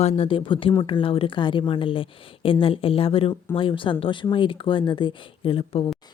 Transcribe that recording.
എന്നത് ബുദ്ധിമുട്ടുള്ള ഒരു കാര്യമാണല്ലേ? എന്നാൽ എല്ലാവരുമായും സന്തോഷമായിരിക്കുക എന്നത് എളുപ്പവും.